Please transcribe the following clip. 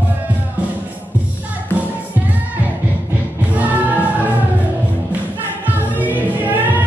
再高一点！再大力一点！